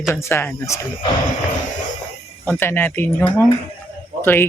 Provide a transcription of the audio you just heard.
Doon sa, ano, sa loob. Punta natin yung play.